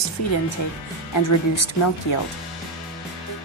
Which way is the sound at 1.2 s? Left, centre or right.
Left.